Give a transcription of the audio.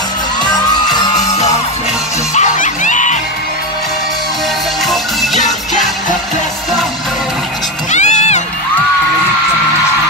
You got the best of me.